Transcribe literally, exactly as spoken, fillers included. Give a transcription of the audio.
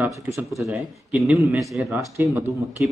आपसे क्वेश्चन पूछा जाए कि निम्न में से राष्ट्रीय मधुमक्खी।